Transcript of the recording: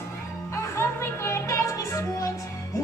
A hummingbird does we want.